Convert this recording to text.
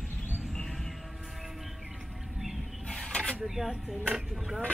Dada.